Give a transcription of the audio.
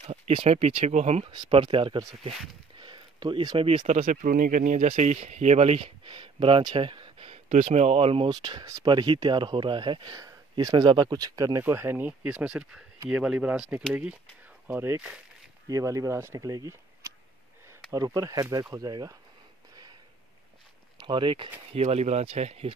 इसमें पीछे को हम स्पर तैयार कर सकें। तो इसमें भी इस तरह से प्रूनिंग करनी है। जैसे ही ये वाली ब्रांच है तो इसमें ऑलमोस्ट स्पर ही तैयार हो रहा है, इसमें ज़्यादा कुछ करने को है नहीं। इसमें सिर्फ ये वाली ब्रांच निकलेगी और एक ये वाली ब्रांच निकलेगी और ऊपर हेड बैक हो जाएगा। और एक ये वाली ब्रांच है, इस